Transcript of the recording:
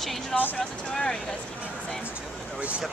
Change at all throughout the tour, or are you guys keeping it the same? No, we kept.